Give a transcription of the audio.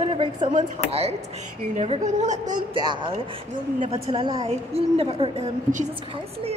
Gonna break someone's heart. You're never gonna let them down. You'll never tell a lie. You'll never hurt them. Jesus Christ, Leo.